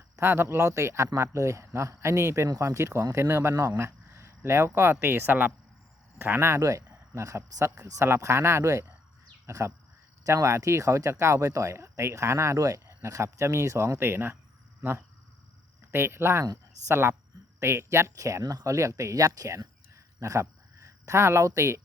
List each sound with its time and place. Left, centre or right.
0.2 s speech: right
3.5 s speech: right
6.6 s speech: right
15.9 s speech: right